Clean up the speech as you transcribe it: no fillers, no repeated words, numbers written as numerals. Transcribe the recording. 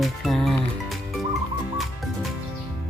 ค่ะ